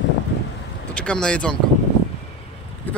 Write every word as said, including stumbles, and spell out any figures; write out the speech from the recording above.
To czekam na jedzonko.